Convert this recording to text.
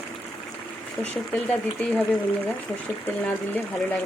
সর্ষের তেলটা দিতেই হবে বন্ধুরা, সর্ষের তেল না দিলে ভালো লাগবে।